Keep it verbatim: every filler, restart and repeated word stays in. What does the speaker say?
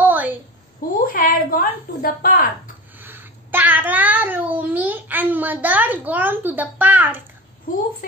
Old. Who had gone to the park? Tara, Romi and mother gone to the park. Who